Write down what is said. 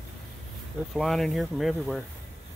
They're flying in here from everywhere.